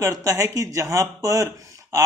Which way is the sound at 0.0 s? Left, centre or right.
Right.